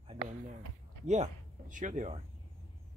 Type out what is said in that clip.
I don't know. Yeah, sure they are.